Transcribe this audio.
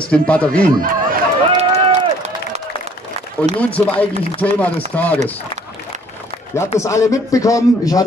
Den Batterien. Und nun zum eigentlichen Thema des Tages. Ihr habt es alle mitbekommen, ich hatte